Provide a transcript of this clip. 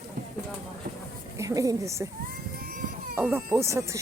Emeğinizi. Allah bol satış.